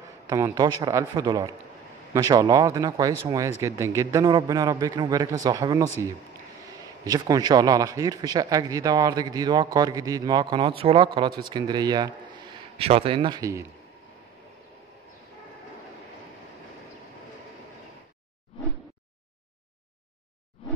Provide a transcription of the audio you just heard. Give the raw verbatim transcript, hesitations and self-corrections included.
تمنتاشر ألف دولار. ما شاء الله عرضنا كويس ومميز جدا جدا، وربنا رب يكرم ويبارك لصاحب النصيب. نشوفكم إن شاء الله على خير في شقة جديدة وعرض جديد وعقار جديد مع قناة سوق العقارات في اسكندرية شاطئ النخيل.